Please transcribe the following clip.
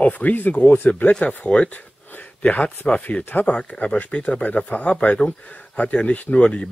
Auf riesengroße Blätter freut, der hat zwar viel Tabak, aber später bei der Verarbeitung hat er nicht nur die